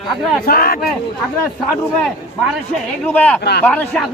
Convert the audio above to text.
1160 रुपये, 1160 रुपये, 1201 रुपया, 1200.